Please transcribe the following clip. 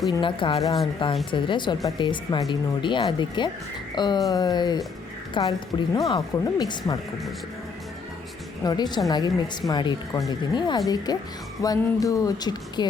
ಇನ್ನು ಖಾರ ಅಂತ ಅನಿಸಿದ್ರೆ ಸ್ವಲ್ಪ ಟೇಸ್ಟ್ ಮಾಡಿ ನೋಡಿ, ಅದಕ್ಕೆ ಖಾರದ ಪುಡಿನೂ ಹಾಕ್ಕೊಂಡು ಮಿಕ್ಸ್ ಮಾಡ್ಕೋಬೋದು. ನೋಡಿ, ಚೆನ್ನಾಗಿ ಮಿಕ್ಸ್ ಮಾಡಿ ಇಟ್ಕೊಂಡಿದ್ದೀನಿ. ಅದಕ್ಕೆ ಒಂದು ಚಿಟಿಕೆ.